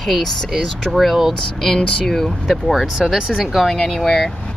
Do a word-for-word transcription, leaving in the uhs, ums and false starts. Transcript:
Case is drilled into the board, so this isn't going anywhere.